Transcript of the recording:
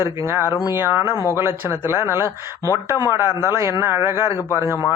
இருக்குங்க. அருமையான முகலட்சணத்தில் நல்லா மொட்டை மாடாக இருந்தாலும் என்ன அழகாக இருக்குது பாருங்கள்.